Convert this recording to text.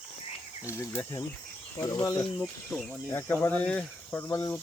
এই যে দেখেন, ফরমালিন মুক্ত, মানে একেবারে ফরমালিন।